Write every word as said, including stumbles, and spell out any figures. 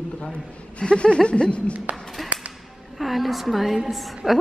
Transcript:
Alles meins.